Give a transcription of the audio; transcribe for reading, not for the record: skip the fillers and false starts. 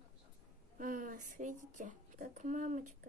У нас, видите, как мамочка.